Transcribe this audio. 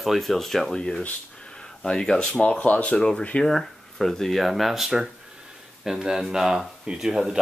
Definitely feels gently used. You got a small closet over here for the master, and then you do have the